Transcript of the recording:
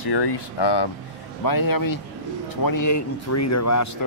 Series. Miami, 28-3 their last